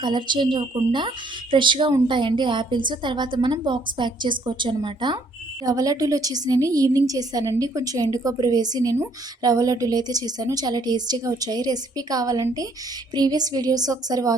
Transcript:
Colour change అవ్వకుండా ఫ్రెష్గా ఉంటాయండి యాపిల్స్. తర్వాత మనం బాక్స్ ప్యాక్ చేసుకోవచ్చు అనమాట. రవ్వ లడ్డూలు వచ్చేసి నేను ఈవినింగ్ చేశానండి. కొంచెం ఎండు కొబ్బరి వేసి నేను రవ్వ లడ్డూలు అయితే చేశాను. చాలా టేస్టీగా వచ్చాయి. రెసిపీ కావాలంటే ప్రీవియస్ వీడియోస్ ఒకసారి వాచ్.